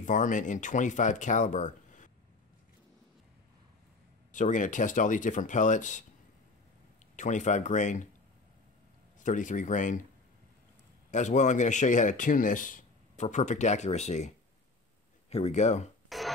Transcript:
Varmint in 25 caliber. So we're going to test all these different pellets, 25 grain, 33 grain. As well, I'm going to show you how to tune this for perfect accuracy. Here we go.